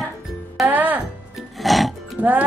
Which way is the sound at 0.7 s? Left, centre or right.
Right.